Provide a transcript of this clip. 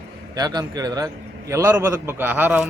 ಯಾಕಂತ ಕೇಳಿದ್ರೆ ಎಲ್ಲರೂ ಬದುಕಬೇಕು, ಆಹಾರವನ್ನು.